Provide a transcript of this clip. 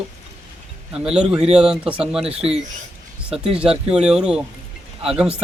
ನಮ್ಮೆಲ್ಲರಿಗೂ ಹಿರಿಯರಾದಂಥ ಸನ್ಮಾನ್ಯ ಶ್ರೀ ಸತೀಶ್ ಜಾರಕಿಹೊಳಿ ಅವರು ಆಗಮಿಸ್ತಾ.